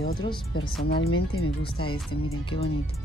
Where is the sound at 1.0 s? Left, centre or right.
Left.